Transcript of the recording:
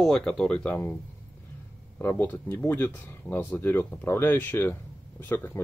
Который там работать не будет, у нас задерет направляющие. Все как мы